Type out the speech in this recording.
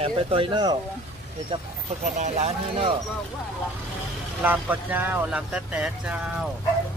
ไปตวยเน่อ เดี๋ยวจะโฆษณาร้านหื้อเน่อ ลำก่อเจ้า ลำแต๊ๆ เจ้า